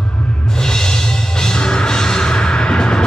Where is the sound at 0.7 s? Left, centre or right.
Centre.